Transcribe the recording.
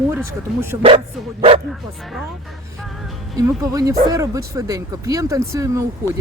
Морічка, тому що в нас сьогодні купа справ, і ми повинні все робити швиденько. П'ємо, танцюємо, уходимо.